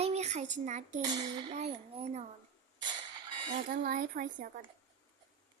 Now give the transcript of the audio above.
ไม่มีใครชนะเกมนี้ได้อย่างแน่นอน เราต้องรอให้พลอยเขียวก่อน